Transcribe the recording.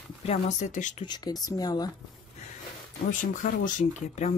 Прямо с этой штучкой смяла. В общем, хорошенькие. Прям